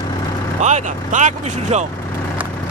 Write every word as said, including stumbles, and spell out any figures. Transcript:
Vai, tá, taca o bicho no chão.